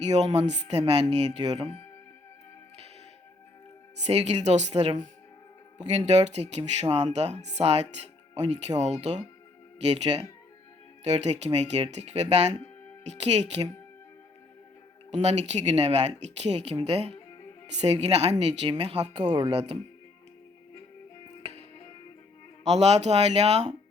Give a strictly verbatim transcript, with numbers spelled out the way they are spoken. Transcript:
İyi olmanızı temenni ediyorum. Sevgili dostlarım, bugün dört Ekim şu anda saat on iki oldu gece. dört Ekim'e girdik ve ben iki Ekim, bundan iki gün evvel iki Ekim'de sevgili anneciğimi Hakk'a uğurladım. Allah-u Teala